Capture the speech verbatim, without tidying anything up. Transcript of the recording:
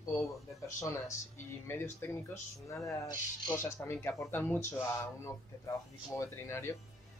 De personas y medios técnicos, una de las cosas también que aportan mucho a uno que trabaja aquí como veterinario.